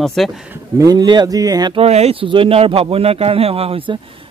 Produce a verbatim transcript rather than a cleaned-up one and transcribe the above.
আছে। মেইনলি আজি ইহঁতৰ এই সুজন্যা আৰু ভাৱনাৰ কাৰণে অহা হৈছে।